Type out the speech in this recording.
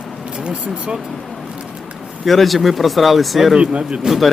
800? Короче, ми просрали серу. Обидно, обидно. Тут.